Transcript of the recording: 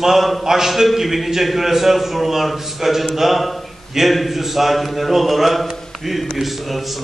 Açlık gibi nice küresel sorunların kıskacında yeryüzü sakinleri olarak büyük bir